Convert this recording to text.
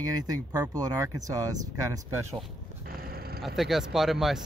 Anything purple in Arkansas is kind of special. I think I spotted my